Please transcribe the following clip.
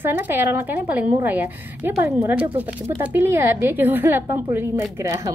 Sana kayak Rolangka ini paling murah ya. Dia paling murah 24.000, tapi lihat dia cuma 85 gram.